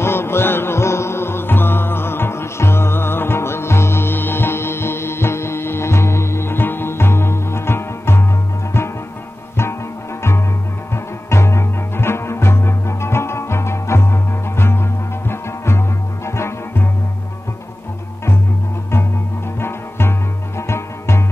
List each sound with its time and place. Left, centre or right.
0.0 s music: left
11.2 s music: left
19.6 s music: left